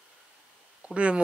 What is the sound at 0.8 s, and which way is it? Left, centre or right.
Speech, right.